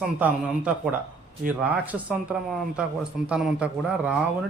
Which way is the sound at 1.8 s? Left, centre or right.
Centre.